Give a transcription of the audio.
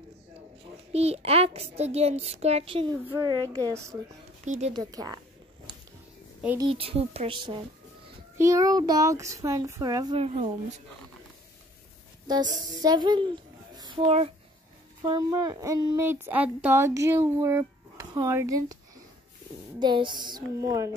He asked again, scratching vigorously. Peter the cat. 82%. Hero dogs find forever homes. The 7 former inmates at Dog Jail were pardoned this morning.